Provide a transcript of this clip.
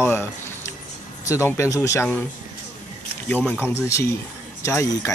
了自动变速箱油门控制器加以改。